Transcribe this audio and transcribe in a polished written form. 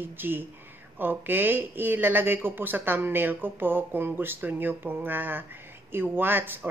Okay, ilalagay ko po sa thumbnail ko po kung gusto nyo pong i-watch.